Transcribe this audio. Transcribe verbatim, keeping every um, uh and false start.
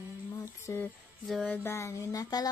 Sző, zöldben ünnepel.